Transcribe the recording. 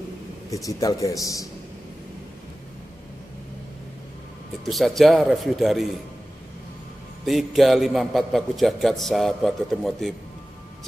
Digital guys. Itu saja review dari 354 Paku Jagat, sahabat otomotif.